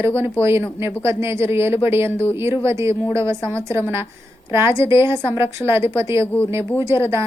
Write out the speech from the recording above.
పోయెను. నెబుకద్నెజరు ఏలుబడియందు 23వ సంవత్సరమున రాజదేహ సంరక్షల అధిపతియగు నెబూజరదాను.